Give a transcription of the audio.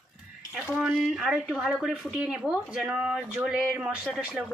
এখন আরও একটু ভালো করে ফুটিয়ে নেব যেন ঝোলের মশলা টশলা।